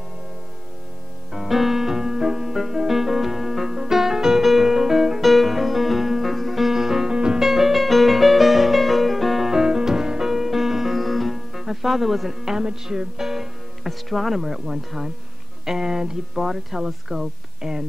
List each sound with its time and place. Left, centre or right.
1.3 s music: centre
9.5 s music: centre
12.5 s speech: centre